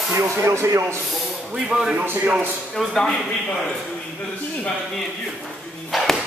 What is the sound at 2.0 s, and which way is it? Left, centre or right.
Speech, right.